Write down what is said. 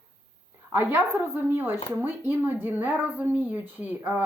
А я зрозуміла, що ми іноді, не розуміючи,